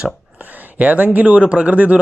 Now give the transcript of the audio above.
ഏതെങ്കിലും ഒരു പ്രകൃതി.